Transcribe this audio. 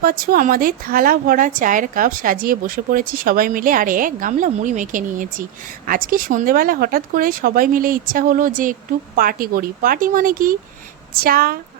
পাচ্ছ আমাদের থালা ভরা চায়ের কাপ সাজিয়ে বসে পড়েছি সবাই মিলে, আর এক গামলা মুড়ি মেখে নিয়েছি। আজকে সন্ধেবেলা হঠাৎ করে সবাই মিলে ইচ্ছা হলো যে একটু পার্টি করি। পার্টি মানে কি? চা।